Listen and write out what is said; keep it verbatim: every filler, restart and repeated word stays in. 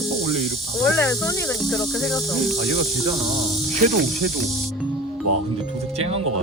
어, 원래 이렇게. 원래 소닉은 그렇게 생겼어. 아, 얘가 걔잖아. 섀도우, 섀도우. 와, 근데 도색 쨍한 거 봐.